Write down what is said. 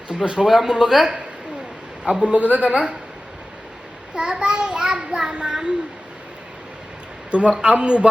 তোমরা সবাই আম্মুর লগে, আব্বুর লগে যাইতা না? সবাই আব্বা মাম। তোমার আম্মু।